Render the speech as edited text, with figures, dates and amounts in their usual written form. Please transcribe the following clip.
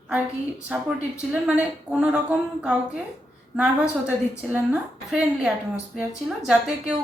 আর কি সাপোর্টিভ ছিলেন, মানে কোনো রকম কাউকে নার্ভাস হতে দিচ্ছিলেন না। ফ্রেন্ডলি অ্যাটমসফিয়ার ছিল, যাতে কেউ।